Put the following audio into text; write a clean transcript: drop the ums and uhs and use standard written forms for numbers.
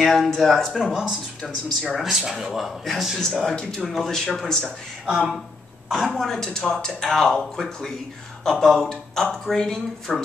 And it's been a while since we've done some CRM stuff. It's been a while. Yeah, it's just, I keep doing all this SharePoint stuff. I wanted to talk to Al quickly about upgrading from